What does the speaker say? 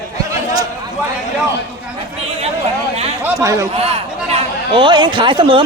ใช่แล้ว โอ้ยเองขายเสมอ